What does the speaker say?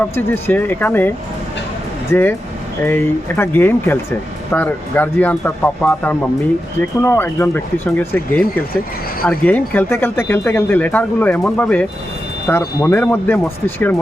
ভাবছি যে সে এখানে যে এই একটা গেম খেলছে, তার গার্জিয়ান, তার পাপা, তার মাম্মি, যে কোনো একজন ব্যক্তির সঙ্গে সে গেম খেলছে। আর গেম খেলতে খেলতে খেলতে খেলতে লেটারগুলো এমনভাবে তার মনের মধ্যে, মস্তিষ্কের।